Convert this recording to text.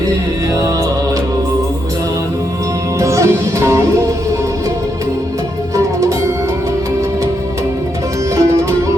আলোর আলো।